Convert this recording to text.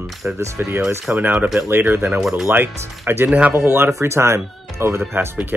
That this video is coming out a bit later than I would have liked. I didn't have a whole lot of free time over the past weekend.